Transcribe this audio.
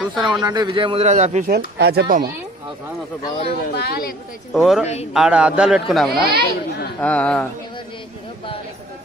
చూస్తూనే ఉండండి విజయ్ ముదిరాజ్ అఫీషియల్. చెప్పమ్మా. ఎవరు ఆడ అద్దాలు పెట్టుకున్నామనా?